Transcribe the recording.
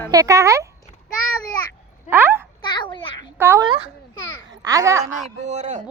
हे काय आहे? आ? कावळा. अगं. नाही, बोर.